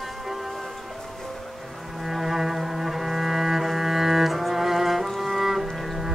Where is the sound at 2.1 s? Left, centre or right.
Centre.